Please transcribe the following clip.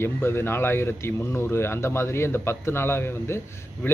80, 4300 அந்த மாதிரியே இந்த 10 நாளாகவே வந்து விலை.